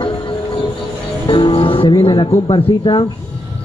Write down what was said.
Se viene la comparsita.